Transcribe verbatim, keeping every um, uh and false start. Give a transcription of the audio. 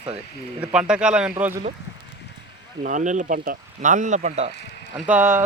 ఇది పంట కాలం ఎన్ని రోజులు? నాలుగు నెలల పంట. నాలుగు నెలల పంట. అంత.